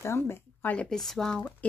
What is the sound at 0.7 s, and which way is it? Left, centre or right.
Speech, centre.